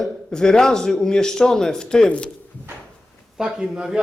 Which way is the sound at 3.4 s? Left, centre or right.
Centre.